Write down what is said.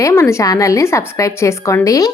మన ఛానల్ని సబ్స్క్రైబ్ చేసుకోండి.